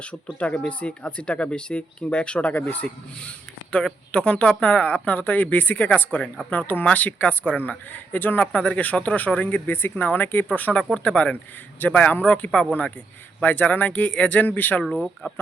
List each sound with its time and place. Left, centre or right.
0.3 s speech: left
2.5 s speech: left
2.8 s speech: left
8.5 s speech: left
10.9 s speech: left
11.8 s speech: left
12.2 s speech: left
13.4 s speech: left